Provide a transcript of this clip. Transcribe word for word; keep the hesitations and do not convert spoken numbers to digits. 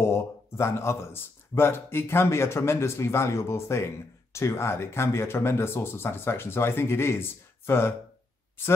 Than others. But it can be a tremendously valuable thing to add. It can be a tremendous source of satisfaction. So I think it is, for